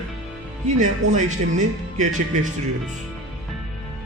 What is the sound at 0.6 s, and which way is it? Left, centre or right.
A man's voice, right.